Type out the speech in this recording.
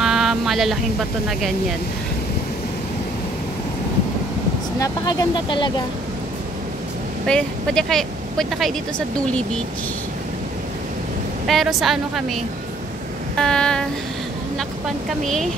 Malalaking bato na ganyan. So, napakaganda talaga. Pwede punta kayo dito sa Duli Beach. Pero sa ano kami, Nacpan kami.